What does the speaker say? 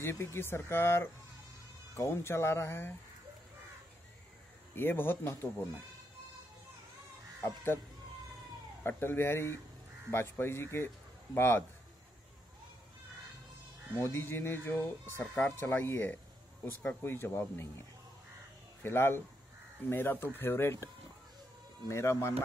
BJP की सरकार कौन चला रहा है, ये बहुत महत्वपूर्ण है। अब तक अटल बिहारी वाजपेयी जी के बाद मोदी जी ने जो सरकार चलाई है उसका कोई जवाब नहीं है। फिलहाल मेरा तो फेवरेट, मेरा मानना।